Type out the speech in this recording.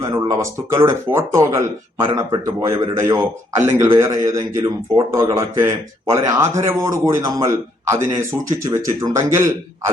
ജീവനുള്ള വസ്തുക്കളുടെ ഫോട്ടോകൾ, മരണപ്പെട്ടു പോയവരുടെയോ അല്ലെങ്കിൽ വേറെ ഏതെങ്കിലും ഫോട്ടോകളൊക്കെ വളരെ ആദരവോടുകൂടി നമ്മൾ അതിനെ സൂക്ഷിച്ചു വെച്ചിട്ടുണ്ടെങ്കിൽ.